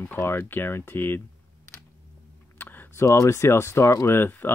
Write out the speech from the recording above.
Card guaranteed. So obviously I'll start with